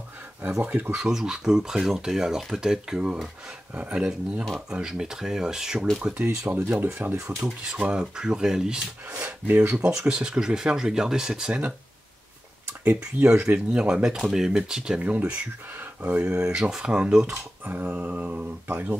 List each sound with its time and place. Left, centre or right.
0.7 s speech: right
0.9 s speech: centre; by 7.2 s right
7.4 s speech: centre
9.2 s speech: right
9.8 s speech: centre
13.2 s speech: centre
15.0 s speech: centre
17.6 s speech: right